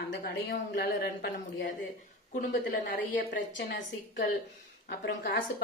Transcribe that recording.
அந்த கடையும் உங்களால ரன் பண்ண முடியாது. குடும்பத்துல நிறைய பிரச்சனை, சிக்கல், அப்புறம் காசு.